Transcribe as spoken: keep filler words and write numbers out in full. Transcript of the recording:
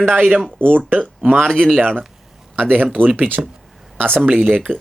രണ്ടായിരം വോട്ട് മാർജിനിലാണ് അദ്ദേഹം തോൽപ്പിച്ച് അസംബ്ലിയിലേക്ക്.